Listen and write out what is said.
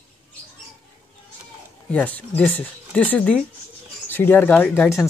Yes, this is the CDR guide sensor.